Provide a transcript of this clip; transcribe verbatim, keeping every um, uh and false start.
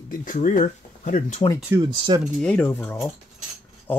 Good career, hundred twenty-two and seventy-eight overall.